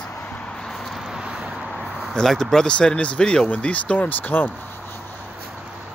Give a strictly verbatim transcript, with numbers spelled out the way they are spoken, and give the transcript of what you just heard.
And like the brother said in this video, when these storms come,